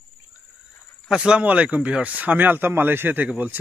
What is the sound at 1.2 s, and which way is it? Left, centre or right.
Speech, right.